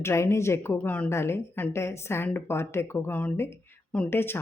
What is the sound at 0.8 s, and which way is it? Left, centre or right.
Speech, centre.